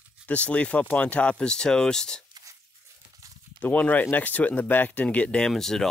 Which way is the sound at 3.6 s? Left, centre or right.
Left.